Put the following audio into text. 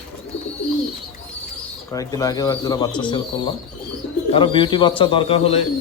কয়েকদিন আগেও এক জোড়া বাচ্চা সেল করলাম। কারো বিউটি বাচ্চা দরকার হলে।